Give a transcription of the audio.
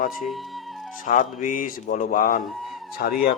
আছে। সাত বিষ বলবান ছাড়িয়া।